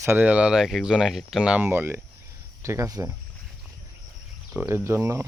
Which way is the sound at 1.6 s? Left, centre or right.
Right.